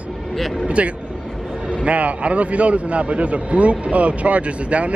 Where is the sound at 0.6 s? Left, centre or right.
Right.